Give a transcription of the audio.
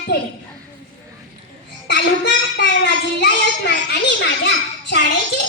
खेड, तालुका दारव्हा, जिल्हा यवतमाळ आणि माझ्या शाळेचे.